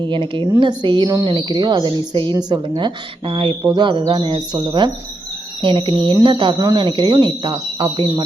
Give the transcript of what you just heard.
எனக்கு என்ன செய்யணும்னு நினைக்கிறியோ அதை நீ செய்யின்னு சொல்லுங்கள். நான் எப்போதும் அதை தான் சொல்லுவேன். எனக்கு நீ என்ன தரணும்னு நினைக்கிறியோ நீ தா அப்படின்னு.